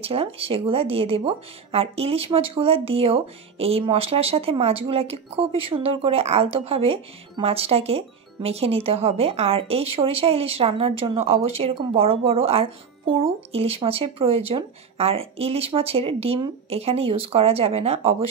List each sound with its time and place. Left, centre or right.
0.0 s speech: centre